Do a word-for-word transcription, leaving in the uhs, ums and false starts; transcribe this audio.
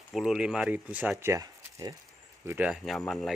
puluh lima ribu saja ya. Udah nyaman lagi.